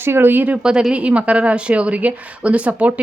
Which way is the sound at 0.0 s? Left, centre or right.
Right.